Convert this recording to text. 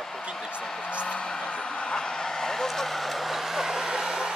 ポキンといきそうなことです。